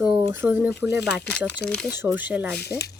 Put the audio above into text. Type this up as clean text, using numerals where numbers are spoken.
তো সজনে ফুলের বাটি চচ্চড়িতে সর্ষে লাগবে।